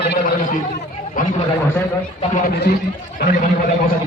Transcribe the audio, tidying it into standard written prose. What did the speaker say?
বাণী কুমার রায় মহাশয়, তাকে আমরা পেয়েছি। মাননীয় বাণী কুমার রায় মহাশয়।